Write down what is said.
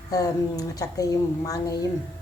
ചക്കയും മാങ്ങയും.